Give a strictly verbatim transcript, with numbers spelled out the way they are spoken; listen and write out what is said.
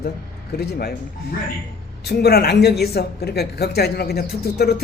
그러지 마요. 충분한 악력이 있어. 그러니까 걱정하지 말고 그냥 툭툭 떨어뜨.